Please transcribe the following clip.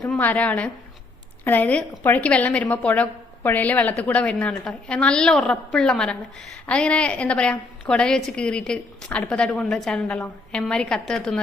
മരമാണ്. അതായത് പുഴയ്ക്ക് വെള്ളം വരുമ്പോൾ പുഴയിലെ വെള്ളത്തിൽ കൂടെ വരുന്നതാണ് കേട്ടോ. നല്ല ഉറപ്പുള്ള മരമാണ്. അതിങ്ങനെ എന്താ പറയുക, കുടൽ വെച്ച് കീറിയിട്ട് അടുപ്പത്തായിട്ട് കൊണ്ടുവച്ചാലുണ്ടല്ലോ എമ്മാരി കത്ത് കത്തുന്ന.